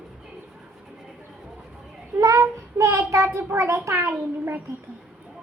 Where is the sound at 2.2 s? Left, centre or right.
Right.